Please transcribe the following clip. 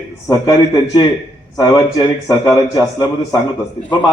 सहकारी त्यांचे साहेबांचे आणि सरकारांचे असल्यामध्ये सांगत असतील, पण.